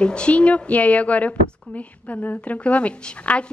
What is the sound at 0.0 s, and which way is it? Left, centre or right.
A woman's voice, left.